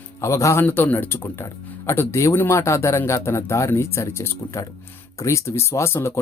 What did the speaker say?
అవగాహనతో నడుచుకుంటాడు. అటు దేవుని మాట ఆధారంగా తన దారిని సరిచేసుకుంటాడు. క్రీస్తు విశ్వాసంలో.